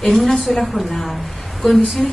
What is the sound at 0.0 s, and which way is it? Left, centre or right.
Speech, centre.